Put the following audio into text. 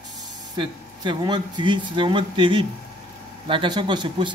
C'est vraiment triste, c'est vraiment terrible. La question qu'on se pose,